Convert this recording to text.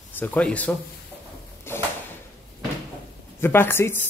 So quite useful. The back seats